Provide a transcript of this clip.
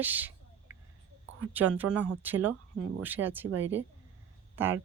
খুব যন্ত্রণা হচ্ছিল, আমি বসে আছি বাইরে। তার।